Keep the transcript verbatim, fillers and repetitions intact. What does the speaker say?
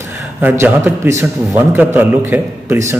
जहाँ तक precinct one का ताल्लुक है, प्रीसिंक्ट।